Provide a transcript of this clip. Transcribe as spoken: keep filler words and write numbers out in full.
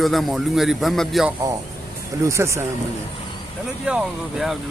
ပြောသမ်းမောင်လူငယ်တွေဘက်မပြောက်အောင်ဘယ်လိုဆက်ဆံရမလဲ။ ဒါလို့ပြောအောင်ဆိုဗျာ။